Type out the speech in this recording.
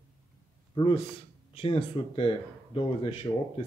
Plus 528.